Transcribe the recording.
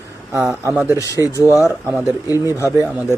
আমাদের সেই জোয়ার আমাদের ইলমিভাবে আমাদের।